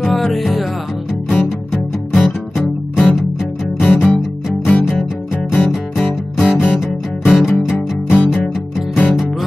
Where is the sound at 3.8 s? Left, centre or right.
Left.